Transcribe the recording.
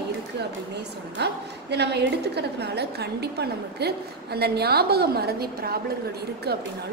இருக்குது அப்படின்னே சொல்லலாம். இதை நம்ம எடுத்துக்கிறதுனால கண்டிப்பாக நமக்கு அந்த ஞாபக மறதி ப்ராப்ளங்கள் இருக்குது அப்படின்னாலும்.